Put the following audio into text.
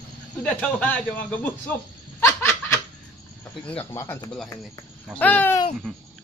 Udah tahu aja mangga busuk. Tapi enggak kemakan sebelah ini. Maksudnya.